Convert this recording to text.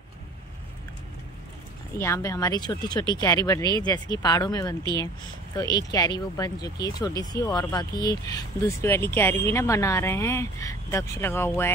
यहाँ पे हमारी छोटी छोटी क्यारी बन रही है, जैसे कि पहाड़ों में बनती है। तो एक क्यारी वो बन चुकी है छोटी सी, और बाकी ये दूसरी वाली क्यारी भी ना बना रहे हैं, दक्ष लगा हुआ है।